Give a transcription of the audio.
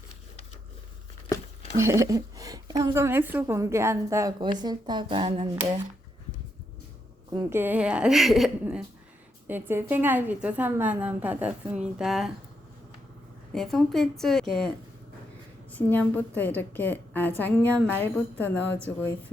현금 액수 공개한다고 싫다고 하는데 공개해야 되겠네. 네, 제 생활비도 3만원 받았습니다. 네, 송필주 이렇게 신년부터 이렇게, 작년 말부터 넣어주고 있습니다.